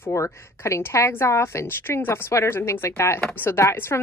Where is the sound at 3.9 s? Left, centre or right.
Left.